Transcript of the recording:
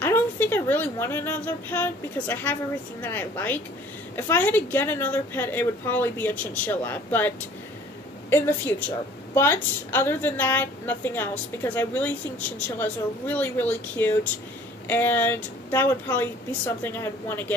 I don't think I really want another pet because I have everything that I like. If I had to get another pet, it would probably be a chinchilla, but in the future. But other than that, nothing else, because I really think chinchillas are really, really cute, and that would probably be something I'd want to get.